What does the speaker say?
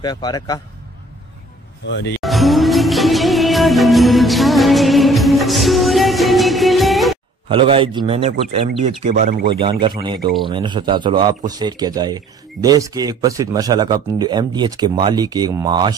Park का। और फूल खिले और मुरझाए, सूरज निकले। हेलो गाइस, मैंने कुछ MDH के बारे में कोई जानकारी सुनी तो मैंने सोचा चलो आपको शेयर किया जाए। देश के एक प्रसिद्ध मसाला कंपनी MDH के मालिक एक।